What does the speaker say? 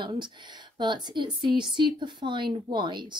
But it's the superfine white.